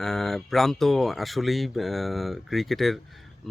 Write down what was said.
প্রান্ত আসলেই ক্রিকেটের।